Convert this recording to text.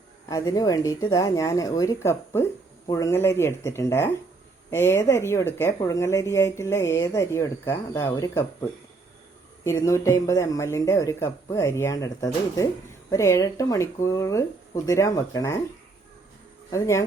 അതിന് വേണ്ടിയിട്ട് ഇതാ ഞാൻ ഒരു കപ്പ് പുഴുങ്ങലരി എടുത്തിട്ടുണ്ട്. ഏതരിയും എടുക്കുക, പുഴുങ്ങലരിയായിട്ടുള്ള ഏതരിയും എടുക്കുക. അതാ ഒരു കപ്പ് 250 ml ഒരു കപ്പ് അരിയാണ് എടുത്തത്. ഇത് ഒരു 7-8 മണിക്കൂർ കുതിരാൻ വെക്കണേ. അത് ഞാൻ